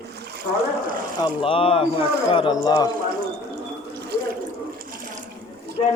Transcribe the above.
আল্লাহু আকবার, আল্লাহ।